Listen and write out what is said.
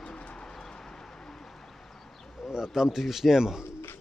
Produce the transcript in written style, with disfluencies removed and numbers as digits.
A tamtych już nie ma.